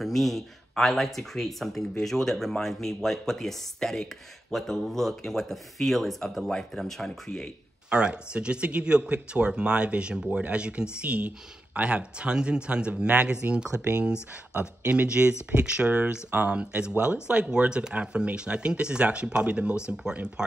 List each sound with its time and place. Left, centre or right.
0.0 s speech: centre
7.9 s speech: centre